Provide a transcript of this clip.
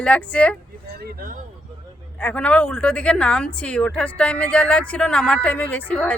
লাগছে। এখন আবার উল্টো দিকে নামছি। ওঠার টাইমে যা লাগছিল, নামার টাইমে বেশি ভয়।